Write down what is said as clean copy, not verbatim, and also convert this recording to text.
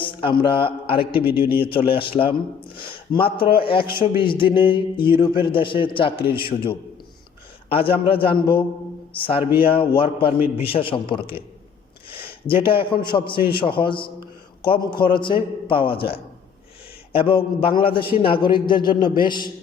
আমরা আরেকটি ভিডিও নিয়ে চলে আসলাম। মাত্র 120 দিনে ইউরোপের দেশে চাকরির সুযোগ। আজ আমরা জানব Serbia work permit visa সম্পর্কে, যেটা এখন সবচেয়ে সহজ, কম খরচে পাওয়া যায় এবং বাংলাদেশি নাগরিকদের জন্য বেশ।